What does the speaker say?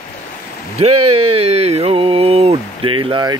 Day, oh, daylight.